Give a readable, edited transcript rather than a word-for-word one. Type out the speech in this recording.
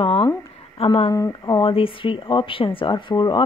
Wrong among all these three options or four.